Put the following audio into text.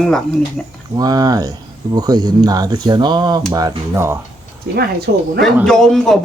หลังนี่เนี่ย ว้ายคือบ่เคยเห็นหน้าจักเที่ยเนาะบาดนี้เนาะ สิมาให้โชคบ่ เป็นโยมก็